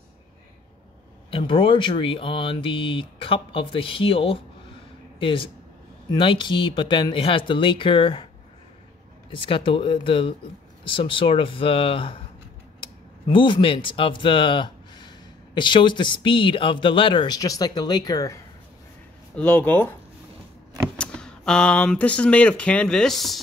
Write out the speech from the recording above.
Embroidery on the cup of the heel is Nike, but then it has the Laker. It's got the some sort of movement of the. It shows the speed of the letters, just like the Laker logo. This is made of canvas.